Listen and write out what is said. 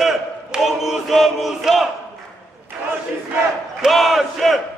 Omuz omuza. Faşizme karşı.